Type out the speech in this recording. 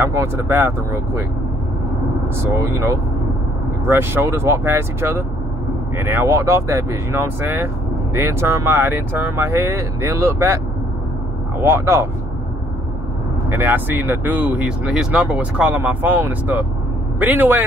I'm going to the bathroom real quick. So, you know, we brushed shoulders, walked past each other, and then I walked off that bitch, you know what I'm saying? I didn't turn my head, didn't look back. I walked off. And then I seen the dude, his number was calling my phone and stuff. But anyway,